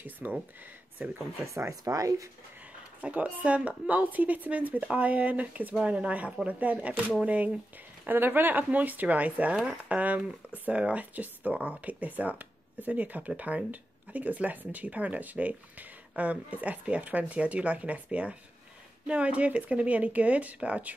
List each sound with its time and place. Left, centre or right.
0.0 s speech: right
1.5 s speech: right
3.0 s speech: right
8.1 s speech: right